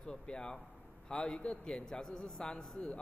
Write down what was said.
坐标。还有一个点，假设是3、4。